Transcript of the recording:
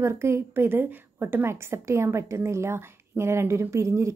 ഇവർക്ക് ഇപ്പോൾ ഇത് ഒട്ടും അക്സെപ്റ്റ് ചെയ്യാൻ പറ്റുന്നില്ല, ഇങ്ങനെ രണ്ടുപേരും പിരിഞ്ഞിരിക്കും.